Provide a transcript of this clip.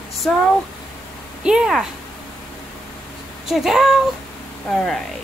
So, yeah. Check out. Alright.